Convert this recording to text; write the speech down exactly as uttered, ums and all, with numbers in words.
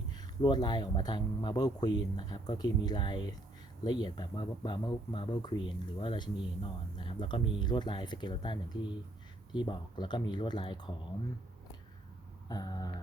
ลวดลายออกมาทาง Marble Queen นะครับ ก็คือมีลายละเอียดแบบ Marble Marble Queen หรือว่าราชินีนอนนะครับ แล้วก็มีลวดลาย skeleton อย่างที่ที่บอก แล้วก็มีลวดลายของ